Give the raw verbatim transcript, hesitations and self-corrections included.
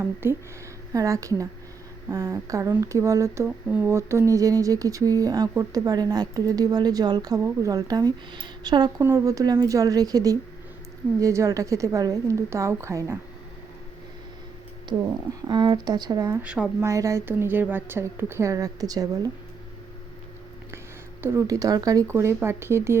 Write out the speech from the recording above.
খামতি রাখি না। কারণ কি বলো তো, ও তো নিজে নিজে কিছুই করতে পারে না। একটু যদি বলে জল খাবো, জলটা আমি সারাক্ষণ ওর বোতলে আমি জল রেখে দিই যে জলটা খেতে পারবে, কিন্তু তাও খায় না। তো আর তাছাড়া সব মায়েরাই তো নিজের বাচ্চার একটু খেয়াল রাখতে চায় বলো। তো রুটি তরকারি করে পাঠিয়ে দিয়ে।